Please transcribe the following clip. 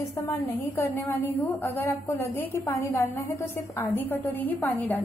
इस्तेमाल नहीं करने वाली हूँ। अगर आपको लगे कि पानी डालना है तो सिर्फ आधी कटोरी ही पानी डालें।